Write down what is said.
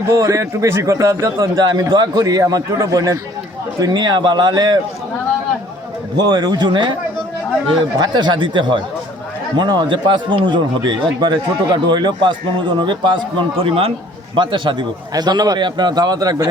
বউরে একটু বেশি কথা যতন যা আমি দোয়া করি আমার ছোট বোনের তুই নিয়ে বালালে বউয়ের ওজনে ভাতে দিতে হয়, মনে হয় যে 5 মণ ওজন হবে, একবারে ছোটোখাটো হইলেও 5 মণ ওজন হবে, 5 মণ পরিমাণ বাতাসা দিব। ধন্যবাদ। আপনারা দাওয়াত রাখবেন।